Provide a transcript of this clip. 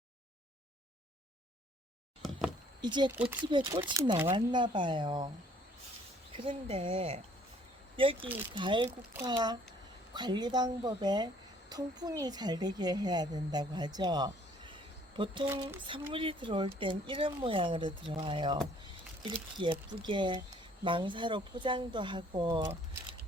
이제 꽃집에 꽃이 나왔나 봐요. 그런데 여기 가을 국화 관리 방법에 통풍이 잘 되게 해야 된다고 하죠. 보통 선물이 들어올 땐 이런 모양으로 들어와요. 이렇게 예쁘게 망사로 포장도 하고.